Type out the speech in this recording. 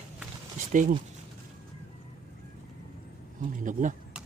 Testing. Hinog na.